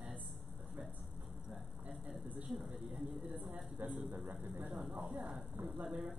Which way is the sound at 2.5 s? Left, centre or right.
Centre.